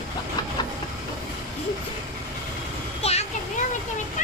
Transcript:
क्या कर रहे हो बच्चे? बच्चा?